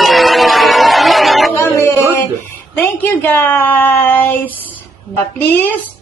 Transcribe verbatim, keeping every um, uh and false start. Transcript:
Alis na po kami. Thank you, guys. Please.